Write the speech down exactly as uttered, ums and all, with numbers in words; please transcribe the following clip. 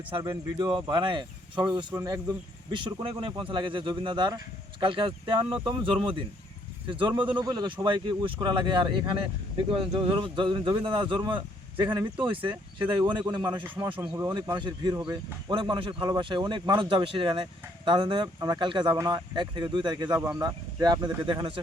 ছাড়বেন, ভিডিও বানায় সবাই ইউজ করবেন, একদম বিশ্বের কোণে কোণে পৌঁছা লাগে যে জুবিন দাদার কালকে তেয়ান্নতম জন্মদিন, সে জন্মদিন উপলক্ষে সবাইকে উইশ করা লাগে। আর এখানে দেখতে পাচ্ছেন জুবিন দাদার জন্ম যেখানে মৃত্যু হয়েছে সেটাই অনেক অনেক মানুষের সমাগম হবে, অনেক মানুষের ভিড় হবে, অনেক মানুষের ভালোবাসায় অনেক মানুষ যাবে সেখানে। তার জন্য আমরা কালকে যাবো না, এক থেকে দুই তারিখে যাবো আমরা, যে আপনাদেরকে দেখানোর চেষ্টা।